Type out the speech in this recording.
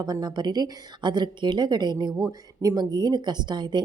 ಬರೀರಿ. ಅದರ ಕೆಳಗಡೆ ನೀವು ನಿಮಗೇನು ಕಷ್ಟ ಇದೆ.